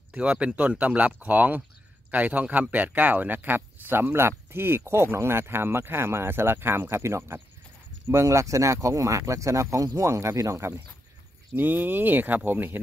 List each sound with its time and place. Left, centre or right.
0.1 s speech: centre; by 10.8 s right
11.5 s speech: right